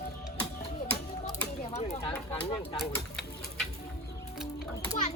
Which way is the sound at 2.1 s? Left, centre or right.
Centre.